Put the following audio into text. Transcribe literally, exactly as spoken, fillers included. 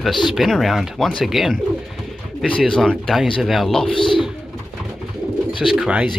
A spin around once again. This is like Days of Our Lofts. It's just crazy.